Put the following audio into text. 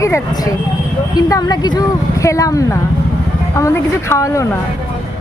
যাচ্ছে, কিন্তু আমরা কিছু খেলাম না, আমাদের কিছু খাওয়ালো না।